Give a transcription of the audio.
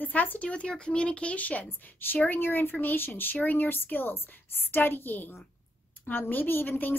This has to do with your communications, sharing your information, sharing your skills, studying, maybe even things.